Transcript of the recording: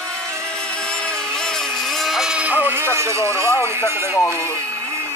はい、青2着でゴール、青2着でゴール。